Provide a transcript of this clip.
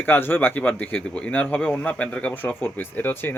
কাজ হবে, বাকি পার্ট দেখিয়ে দিব। ইনার হবে ওড়না, প্যান্টের কাপড় সহ 4 পিস। এটা হচ্ছে।